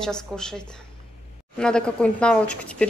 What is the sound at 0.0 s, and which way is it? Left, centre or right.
A woman's voice, centre.